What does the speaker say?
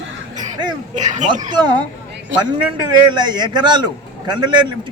మొత్తం 12,000 ఎకరాలు కండలేరు లిఫ్ట్.